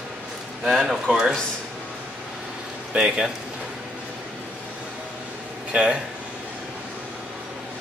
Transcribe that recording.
Then, of course, bacon. Okay.